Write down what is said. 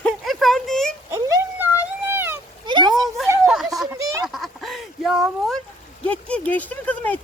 Efendim? Ellerimin hali ne? Neden Ne oldu? Oldu şimdi? Yağmur. Geçti mi kızım?